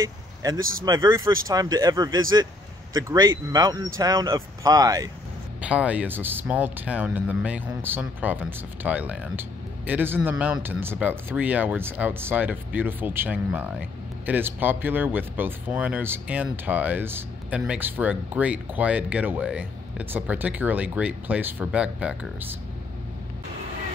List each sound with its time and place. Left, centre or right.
0.0 s vehicle: centre
0.8 s speech: centre
5.6 s speech: centre